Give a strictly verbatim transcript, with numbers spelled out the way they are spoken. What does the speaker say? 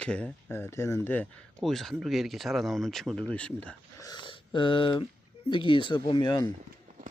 이렇게 되는데 거기서 한두 개 이렇게 자라나오는 친구들도 있습니다. 어, 여기서 보면.